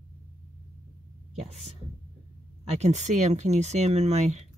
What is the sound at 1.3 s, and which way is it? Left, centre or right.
Speech, right.